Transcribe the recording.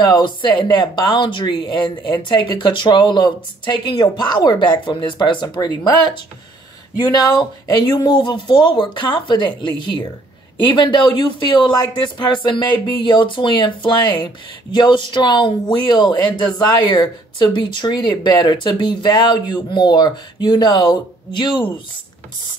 Setting that boundary and taking control of, taking your power back from this person pretty much, and you moving forward confidently here. Even though you feel like this person may be your twin flame, your strong will and desire to be treated better, to be valued more, you